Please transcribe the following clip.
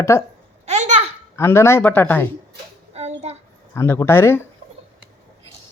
अंडा नाही, बटाटा आहे. अंडा कुठं आहे रे?